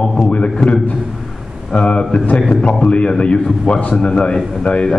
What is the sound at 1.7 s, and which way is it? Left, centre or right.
A man's voice, left.